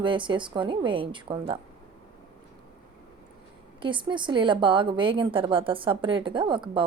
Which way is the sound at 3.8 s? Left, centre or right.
Right.